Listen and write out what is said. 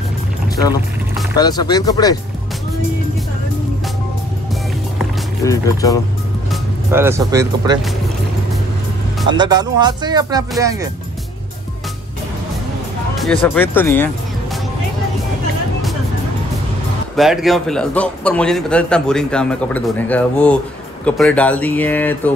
चलो पहले सफ़ेद कपड़े, ठीक है चलो पहले सफ़ेद कपड़े अंदर डालूं हाथ से या अपने आप ले आएंगे? ये सफ़ेद तो नहीं है। बैठ गया हूँ फिलहाल तो, पर मुझे नहीं पता इतना बोरिंग काम है कपड़े धोने का। वो कपड़े डाल दिए हैं तो।